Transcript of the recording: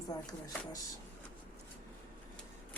Arkadaşlar.